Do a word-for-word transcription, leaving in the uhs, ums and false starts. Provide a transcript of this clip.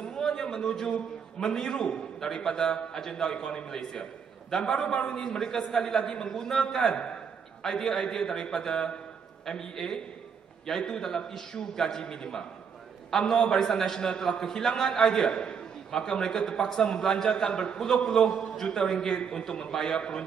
Semuanya menuju meniru daripada agenda ekonomi Malaysia. Dan baru-baru ini mereka sekali lagi menggunakan idea-idea daripada M E A, iaitu dalam isu gaji minima. UMNO Barisan Nasional telah kehilangan idea, maka mereka terpaksa membelanjakan berpuluh-puluh juta ringgit untuk membayar perunding.